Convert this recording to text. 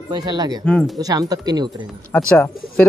पैसा लगे तो शाम तक के नहीं उतरेगा। अच्छा, फिर।